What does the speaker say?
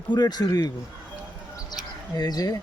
কুরেট শুরু হইব। এই যে।